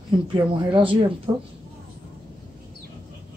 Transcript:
Limpiamos el asiento.